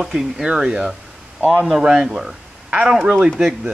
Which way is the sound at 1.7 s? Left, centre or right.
Centre.